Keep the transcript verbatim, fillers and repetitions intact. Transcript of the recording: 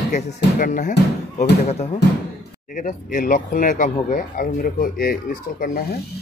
कैसे सेट करना है वो भी दिखाता हूँ। देखिए दोस्त, ये लॉक खोलने का काम हो गया। अभी मेरे को ये इंस्टॉल करना है।